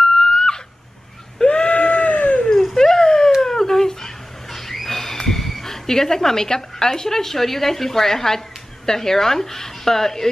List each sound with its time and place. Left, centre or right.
0.2 s screaming: centre
1.4 s goat: left
2.7 s dog: centre
3.3 s a sound: centre
8.8 s speech: centre